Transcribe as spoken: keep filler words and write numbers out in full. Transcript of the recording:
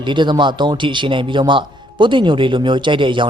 လေးဒသမသုံးအထိရှည်နိုင်ပြီးတော့မှပိုးသင်ညိုတွေလိုမျိုးကြိုက်တဲ့အရောင်။